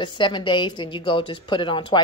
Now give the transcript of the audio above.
7 days, then you go just put it on twice.